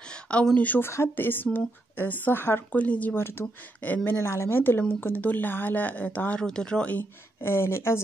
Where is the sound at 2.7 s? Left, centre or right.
Centre.